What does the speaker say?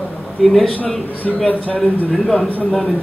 ఈ national CPR challenge రెండు అనుసంధానించి.